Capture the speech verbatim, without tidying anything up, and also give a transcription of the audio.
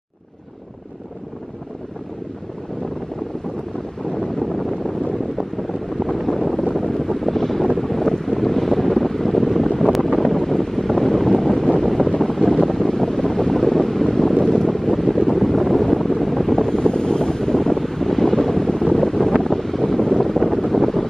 (no speech)